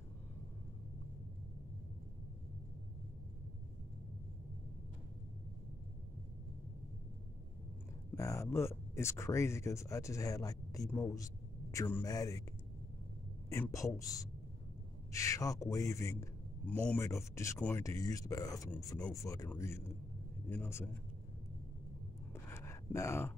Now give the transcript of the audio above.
Now, look, it's crazy because I just had like the most dramatic impulse, shock waving moment of just going to use the bathroom for no fucking reason. You know what I'm saying? Now,